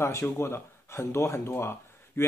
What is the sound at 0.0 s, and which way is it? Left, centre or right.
Speech, left.